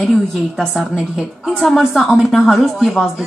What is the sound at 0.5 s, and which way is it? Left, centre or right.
A woman's voice, centre.